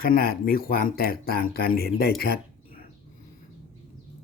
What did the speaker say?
ขนาดมีความแตกต่างกันเห็นได้ชัด